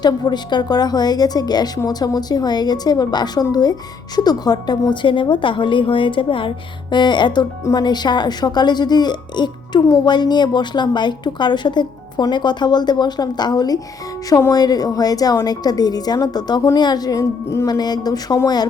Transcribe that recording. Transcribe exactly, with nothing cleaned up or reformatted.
পরিষ্কার করা হয়ে গেছে, গ্যাস মোছামুছি হয়ে গেছে। এবার বাসন ধুয়ে শুধু ঘরটা মুছে নেব, তাহলেই হয়ে যাবে। আর এত মানে সকালে যদি একটু মোবাইল নিয়ে বসলাম বা একটু কারোর সাথে ফোনে কথা বলতে বসলাম, তাহলেই সময়ের হয়ে যায় অনেকটা দেরি, জানো তো। তখনই আর মানে একদম সময় আর।